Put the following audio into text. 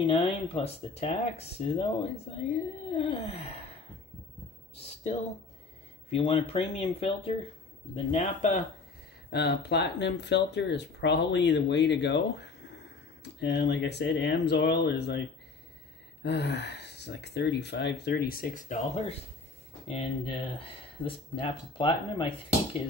Plus the tax is always like, still, if you want a premium filter, the Napa Platinum filter is probably the way to go. And like I said, Amsoil is like, it's like $35, $36. And this Napa Platinum, I think, is